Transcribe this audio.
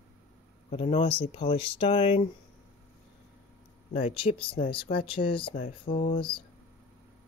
Got a nicely polished stone, no chips, no scratches, no flaws.